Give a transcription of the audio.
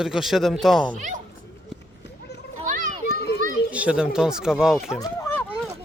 Tylko 7 ton. 7 ton z kawałkiem.